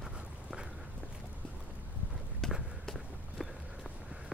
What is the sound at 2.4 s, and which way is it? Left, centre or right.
Run, centre.